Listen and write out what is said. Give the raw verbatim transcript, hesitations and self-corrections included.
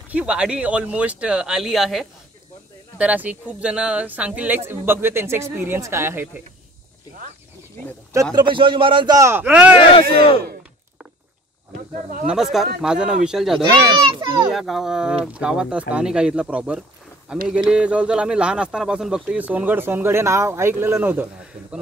ही वाडी ऑलमोस्ट आली आहे. तर अशी खूप जण सांगतील, लाईक बघूया त्यांचा एक्सपिरियन्स काय आहे ते. छत्रपती शिवाजी महाराजांचा. नमस्कार, माझं नाव विशाल जाधव. मी या गावा गावात स्थानिक आहे इथला प्रॉपर. आम्ही गेले जवळजवळ आम्ही लहान असतानापासून बघतो की सोनगड सोनगड हे नाव ऐकलेलं नव्हतं, पण.